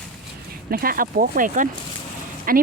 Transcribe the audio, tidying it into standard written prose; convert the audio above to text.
นะคะ เอาโปกไว้ก่อน อันนี้